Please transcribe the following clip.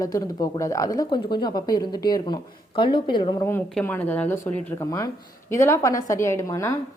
இருந்து போகக்கூடாது. அதெல்லாம் கொஞ்சம் கொஞ்சம் அப்பப்போ இருந்துகிட்டே இருக்கணும். கல்லுப்பு இதில் ரொம்ப ரொம்ப முக்கியமானது. அதனால தான் சொல்லிட்டு இருக்கேம்மா. இதெல்லாம் பண்ணால் சரியாயிடுமானா?